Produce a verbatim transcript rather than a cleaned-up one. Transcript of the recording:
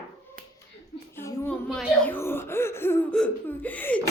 Ё-моё!